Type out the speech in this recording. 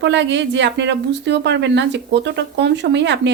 লাগে যে আপনারা বুঝতেও পারবেন না যে কতটা কম সময়ে আপনি।